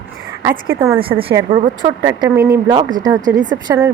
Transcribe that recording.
আজকে তোমাদের সাথে শেয়ার করব ছোট্ট একটা মিনি ব্লগ, যেটা হচ্ছে রিসেপশনের।